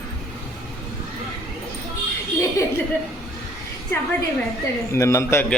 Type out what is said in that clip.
లేదు, చపాతీ పెడతాడు. నిన్నంతా.